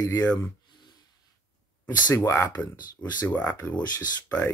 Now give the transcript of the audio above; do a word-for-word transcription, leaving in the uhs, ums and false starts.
We'll see what happens. We'll see what happens. Watch this space.